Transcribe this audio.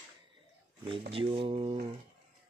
Medyo.